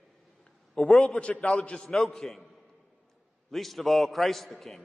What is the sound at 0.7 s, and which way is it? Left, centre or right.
A man's voice, centre.